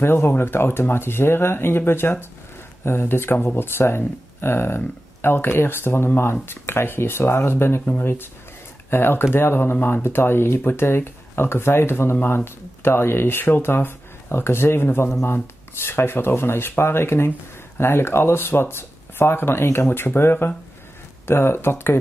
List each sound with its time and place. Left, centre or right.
0.0 s speech: left